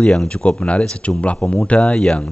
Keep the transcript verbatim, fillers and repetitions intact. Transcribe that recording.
Yang cukup menarik sejumlah pemuda yang